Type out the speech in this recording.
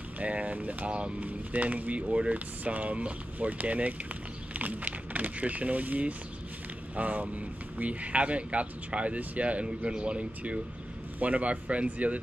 And then we ordered some organic nutritional yeast. We haven't got to try this yet, and we've been wanting to. One of our friends the other